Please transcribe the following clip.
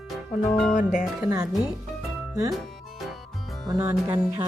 พอนอนแดดขนาดนี้ ฮะ มานอนกันค่ะ